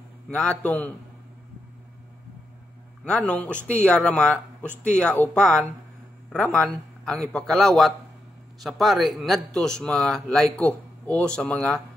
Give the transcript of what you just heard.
Nga atong nganong ustiya o pan raman ang ipakalawat sa pare ngadto sa mga laiko o sa mga.